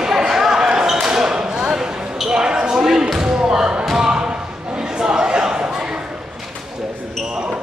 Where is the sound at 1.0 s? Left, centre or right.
Centre.